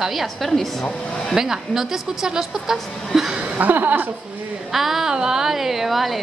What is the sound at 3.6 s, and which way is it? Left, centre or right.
Speech, right.